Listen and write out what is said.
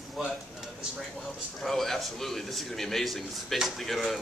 What this grant will help us provide? Oh, absolutely. This is going to be amazing. This is basically going to